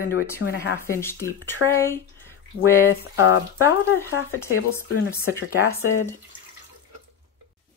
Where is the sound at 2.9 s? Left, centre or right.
Left.